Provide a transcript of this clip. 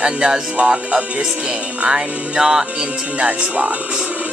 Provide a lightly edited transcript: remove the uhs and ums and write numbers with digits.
A Nuzlocke of this game. I'm not into Nuzlockes.